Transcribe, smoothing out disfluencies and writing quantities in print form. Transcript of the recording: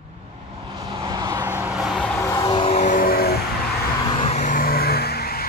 (no speech)